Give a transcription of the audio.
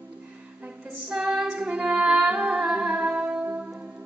Like the sun's coming out.